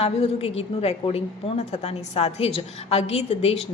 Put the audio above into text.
હતું કે ગીતનું રેકોર્ડિંગ પૂર્ણ થતાની સાથે જ આ ગીત દેશના